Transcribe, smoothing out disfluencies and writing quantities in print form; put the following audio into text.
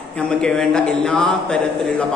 നമുക്ക് വേണ്ട എല്ലാ തരത്തിലുള്ള.